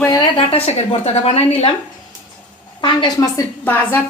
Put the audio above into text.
ডাঁটা শাকের ভর্তাটা বানাই নিলাম। পাঙ্গাস মাছের ভাজা।